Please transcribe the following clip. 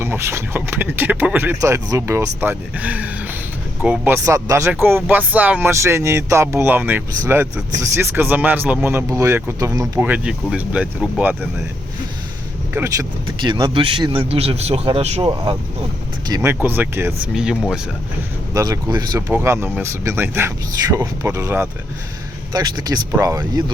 Думав, що в нього пеньки повилітають, зуби останні. Ковбаса, даже ковбаса в машині і та була в них. Представляєте, сосиска замерзла, можна було як ото в "Ну погоди" колись, блядь, рубати неї. Коротше, такі, на душі не дуже все хорошо, а ну, такі, ми козаки, сміємося. Навіть коли все погано, ми собі знайдемо з чого поржати. Так що такі справи. Їду.